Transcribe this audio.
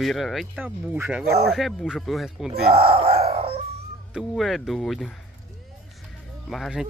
Eita bucha, agora hoje é bucha pra eu responder. Tu é doido. Mas a gente